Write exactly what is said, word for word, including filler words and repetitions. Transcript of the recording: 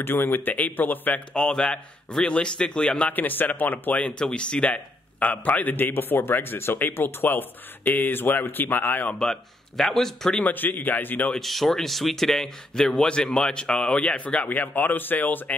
Doing with the April effect, all that. Realistically, I'm not going to set up on a play until we see that uh, probably the day before Brexit. So April twelfth is what I would keep my eye on. But that was pretty much it, you guys. You know, it's short and sweet today. There wasn't much. Uh, oh, yeah, I forgot. We have auto sales.